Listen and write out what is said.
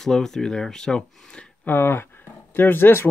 Slow through there. So there's this one.